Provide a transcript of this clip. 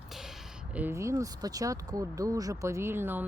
Він спочатку дуже повільно.